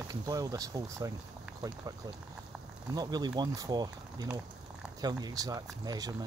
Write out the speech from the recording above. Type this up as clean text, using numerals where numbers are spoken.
I can boil this whole thing quite quickly. I'm not really one for, you know, telling you exact measurement.